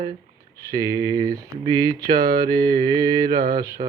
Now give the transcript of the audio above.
শেষ বিচারের আশায়।